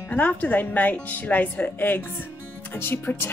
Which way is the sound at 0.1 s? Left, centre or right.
Left.